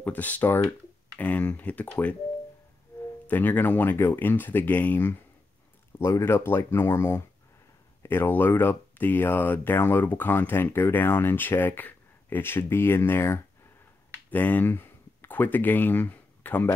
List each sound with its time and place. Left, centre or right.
0.0 s speech: left
3.3 s speech: left
14.3 s speech: left